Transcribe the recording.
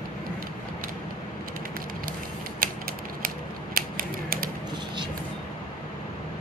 这是钱。